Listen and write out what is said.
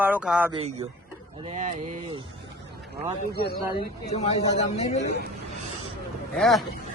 વાળો ખાવા બેહી ગયો. અરે એ ખાવાતું છે તારી. મારી સાથે આમ નહીં પેલી? હે.